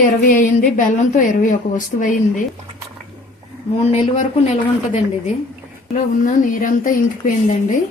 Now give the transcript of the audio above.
20 అయింది, బెల్లంతో 21 వస్తువు అయింది. 3 నెలల వరకు నిల్వ ఉంటుందండి ఇది. ఉన్న నీరంతా ఇంకిపోయిందండి.